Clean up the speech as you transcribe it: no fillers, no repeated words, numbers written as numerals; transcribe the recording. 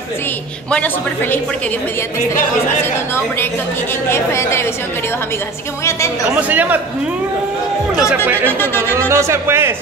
Sí, bueno, súper feliz porque Dios mediante estaremos haciendo un nuevo proyecto aquí en FD Televisión, queridos amigos. Así que muy atentos. ¿Cómo se llama? No se puede, no se puede.